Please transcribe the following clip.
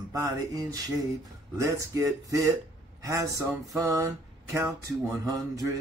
Body in shape, let's get fit, have some fun, count to 100.